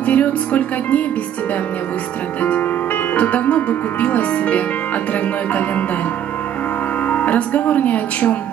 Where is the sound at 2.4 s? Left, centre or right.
Left.